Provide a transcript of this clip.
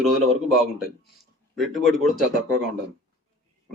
రోజుల వరకు బాగుంటాయి. పెట్టుబడి కూడా చాలా తక్కువగా ఉంటుంది.